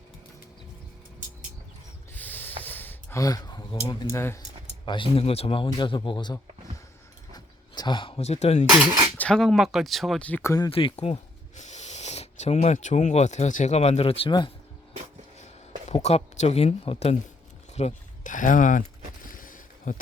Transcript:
아휴, 너무 맨날 맛있는 거 저만 혼자서 먹어서. 자, 어쨌든 이게 차광막까지 쳐가지고 그늘도 있고 정말 좋은 것 같아요. 제가 만들었지만 복합적인 어떤 그런 다양한 어떤.